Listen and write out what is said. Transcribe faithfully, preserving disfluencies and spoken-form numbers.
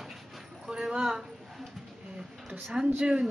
これは、えーっとさんじゅう。